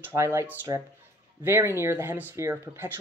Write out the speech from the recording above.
Twilight strip, very near the hemisphere of perpetual.